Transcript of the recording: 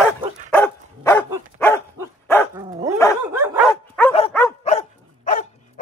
(no speech)